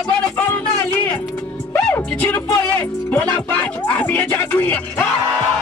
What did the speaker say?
Agora eu falo na linha. Que tiro foi esse? Bonaparte, arminha de aguinha.